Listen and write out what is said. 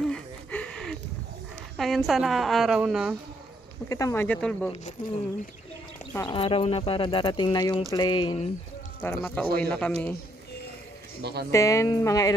Ayan, sana aaraw na. Kita mo, adya tulbog. Aaraw na para darating na yung plane. Para makauwi na kami. 10, mga.